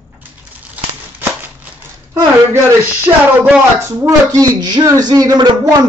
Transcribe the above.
All right, we've got a Shadow Box rookie jersey number to 1.